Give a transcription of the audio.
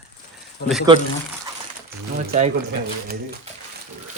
Biscuit. ചായ കൊടുക്കാം.